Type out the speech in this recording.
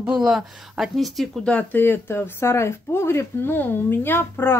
Было отнести куда-то это в сарай, в погреб, но у меня